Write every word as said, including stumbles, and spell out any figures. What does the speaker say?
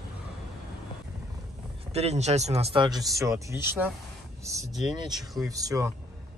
В передней части у нас также все отлично. Сиденья, чехлы, все.